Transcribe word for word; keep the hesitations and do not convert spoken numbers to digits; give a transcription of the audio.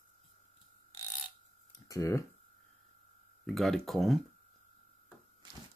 Okay, you got the comb.